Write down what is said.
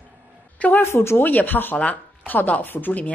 这会儿腐竹也泡好了，泡到腐竹里面。